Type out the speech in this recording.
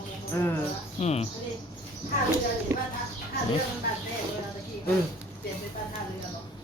เออ อืม ท่าเรือหรือว่าท่าเรือมันบ้านแม่เลยนะตะกี้ เออ เปลี่ยนเป็นบ้านท่าเรือหรอ